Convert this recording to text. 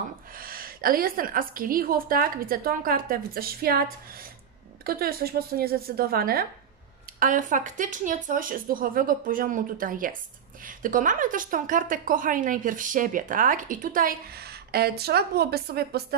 Ale jest ten as kielichów, tak? Widzę tą kartę, widzę świat. Tylko tu jest coś mocno niezdecydowany. Ale faktycznie coś z duchowego poziomu tutaj jest. Tylko mamy też tą kartę kochaj najpierw siebie, tak? I tutaj trzeba byłoby sobie postawić.